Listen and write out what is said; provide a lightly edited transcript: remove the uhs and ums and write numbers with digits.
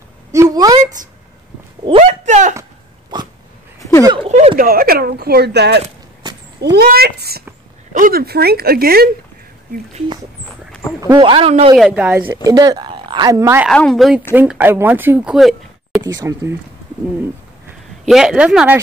You weren't? What the? Yo, hold on, I gotta record that. What? It was a prank again? You piece of crap. Well, I don't know yet, guys. It does. I might. I don't really think I want to quit. 50 something. Yeah, that's not actually.